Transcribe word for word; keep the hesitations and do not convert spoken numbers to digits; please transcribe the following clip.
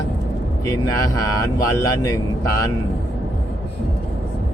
กินอาหารวันละหนึ่งตัน